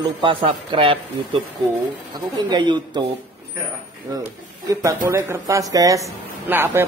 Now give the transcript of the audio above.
Lupa subscribe YouTubeku. Aku ki nggak YouTube. Iki bakule kertas, guys. Nak apa?